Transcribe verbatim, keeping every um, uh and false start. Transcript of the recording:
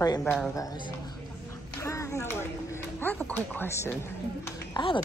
Crate and Barrel, guys. Hi. I have a quick question. I have a